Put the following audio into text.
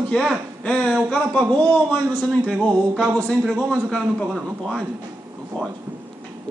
O que é? O cara pagou, mas você não entregou. Ou você entregou, mas o cara não pagou. Não, não pode. Não pode.